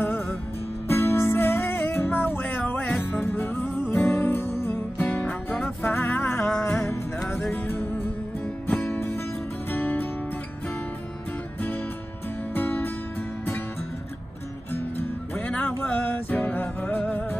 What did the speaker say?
Sing my way away from blue. I'm gonna find another you. When I was your lover.